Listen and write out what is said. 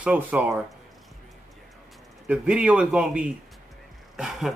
So sorry. The video is gonna be.